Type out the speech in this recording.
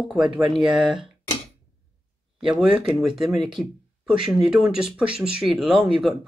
Awkward when you're working with them and you keep pushing. You don't just push them straight along, you've got to